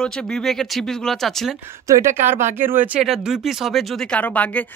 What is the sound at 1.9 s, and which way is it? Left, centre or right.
Speech, right.